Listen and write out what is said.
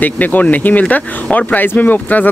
देखने को नहीं मिलता और प्राइस में भी उतना।